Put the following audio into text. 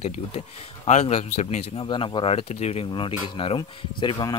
தட்டி விட்டு ஆளுங்க ஆப்ஷன் செட் பண்ணி வச்சுக்கோங்க. அப்போ தான் நான் போகிற அடுத்தடுத்த வீடியோ உங்களுக்கு நோட்டிஃபிகேஷன் வரும். சரி வாங்க.